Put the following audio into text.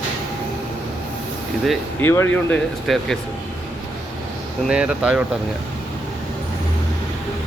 ഇത് ഈ വഴിയുണ്ട് സ്റ്റെയർ കേസ്. നേരെ താഴോട്ടിറങ്ങുക.